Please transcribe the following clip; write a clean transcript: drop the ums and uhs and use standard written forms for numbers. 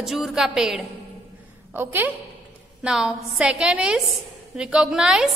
खजूर का पेड़. Okay. Now second is recognize.